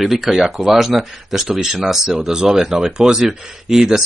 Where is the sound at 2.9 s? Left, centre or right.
Right.